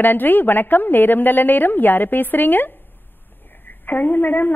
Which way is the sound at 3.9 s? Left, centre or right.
Left.